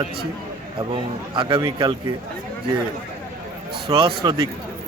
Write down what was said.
এবং আগামীকালকে যে সহস্রাধিক।